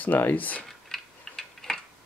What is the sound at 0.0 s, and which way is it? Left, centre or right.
Speech, left.